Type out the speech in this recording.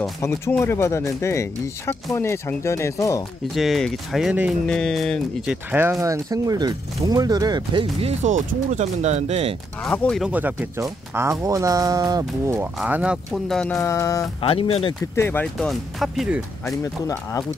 방금 총알을 받았는데 이 shotgun의 장전에서 이제 여기 자연에 있는 이제 다양한 생물들, 동물들을 배 위에서 총으로 잡는다는데 악어 이런 거 잡겠죠? 악어나 뭐 아나콘다나 아니면은 그때 말했던 타피르 아니면 또는 아구.